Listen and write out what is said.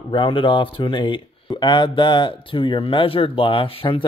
Round it off to an 8. You add that to your measured lash, 10